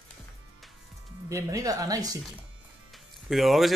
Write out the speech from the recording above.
Bienvenida a Night City. Cuidado, a ver si.